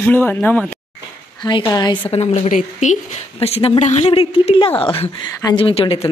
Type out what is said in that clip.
നമ്മൾ വന്നാൽ മാത്രം. ഹായ് ഗായ്സ്, അപ്പം നമ്മളിവിടെ എത്തി. പക്ഷെ നമ്മുടെ ആളിവിടെ എത്തിയിട്ടില്ല. 5 മിനിറ്റ് കൊണ്ട് എത്തും.